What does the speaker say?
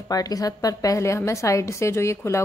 Part के साथ। पर पहले हमें साइड से जो ये खुला